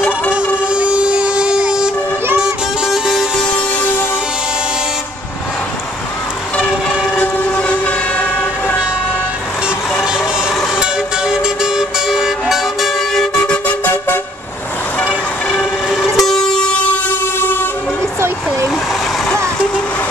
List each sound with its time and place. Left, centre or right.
0.3 s vehicle: right
2.4 s music: centre
7.5 s vehicle: left
10.8 s vehicle: centre
15.5 s train: centre